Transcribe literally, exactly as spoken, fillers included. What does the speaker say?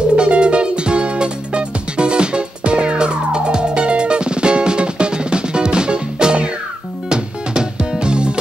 (no speech)